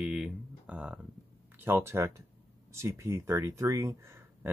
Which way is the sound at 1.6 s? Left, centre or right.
Right.